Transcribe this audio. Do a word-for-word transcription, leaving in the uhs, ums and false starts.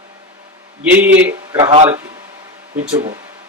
ఏ ఏ గ్రహాలకి కొంచెము.